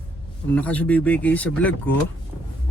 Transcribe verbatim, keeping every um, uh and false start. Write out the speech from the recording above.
Kung nakasubaybay kayo sa vlog ko,